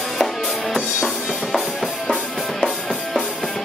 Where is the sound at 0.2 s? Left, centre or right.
Centre.